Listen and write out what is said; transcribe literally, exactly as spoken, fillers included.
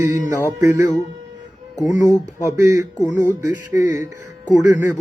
না পেলেও কোনোভাবে কোনো দেশে করে নেব।